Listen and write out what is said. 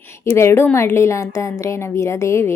ಇವೆರಡೂ ಮಾಡಲಿಲ್ಲ ಅಂತ ಅಂದರೆ ನಾವು ಇರೋದೇ.